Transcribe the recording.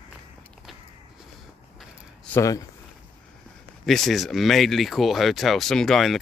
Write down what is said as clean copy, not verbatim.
So this is Madeley Court Hotel. Some guy in the